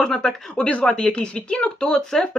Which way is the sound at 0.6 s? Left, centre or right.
Left.